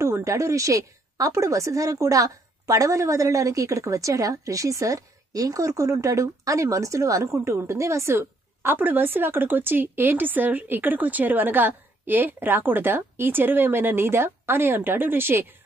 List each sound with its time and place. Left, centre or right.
0.0 s a woman's voice: right
8.7 s speech: right